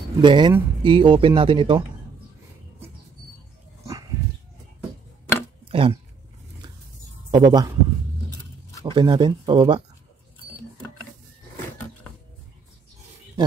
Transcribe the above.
Then, i-open natin ito. Ayan. Pababa. Open natin, pababa. Ayan.